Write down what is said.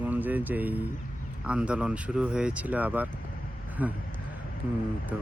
যেই আন্দোলন শুরু হয়েছিল আবার, তো।